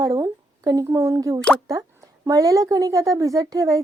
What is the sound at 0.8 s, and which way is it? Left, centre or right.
Speech, right.